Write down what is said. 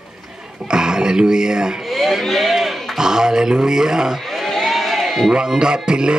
Haleluya. Haleluya. Wangapi leo?